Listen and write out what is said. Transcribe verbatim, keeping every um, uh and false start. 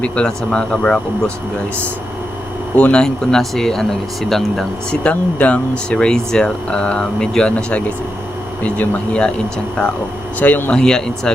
Ko lang sa mga Kabarako Bros guys. Unahin ko na si ano guys, si Dangdang. Si Dangdang, si Razel, ah, medyo ano siya guys, medyo mahiyain siyang tao. Siya yung mahiyain sa